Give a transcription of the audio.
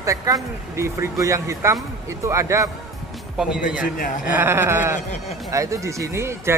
Tekan di Frigo yang hitam itu ada pom ininya. Nah, itu di sini.